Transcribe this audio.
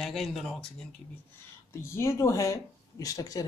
जाएगा इन दोनों ऑक्सीजन के बीच। तो ये जो है स्ट्रक्चर।